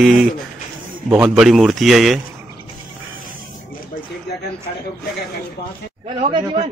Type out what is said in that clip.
बहुत बड़ी मूर्ति है ये।